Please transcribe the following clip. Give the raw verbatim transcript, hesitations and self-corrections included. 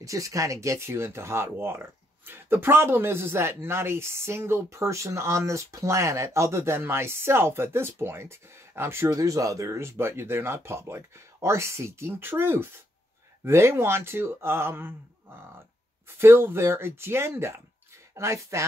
It just kind of gets you into hot water. The problem is, is that not a single person on this planet, other than myself at this point, I'm sure there's others, but they're not public, are seeking truth. They want to um, uh, fill their agenda. And I found